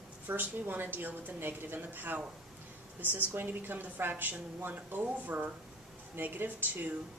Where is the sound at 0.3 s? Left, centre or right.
Right.